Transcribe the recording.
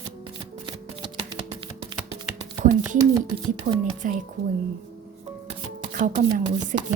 คนที่มีอิทธิพลในใจคุณ เขากำลังรู้สึก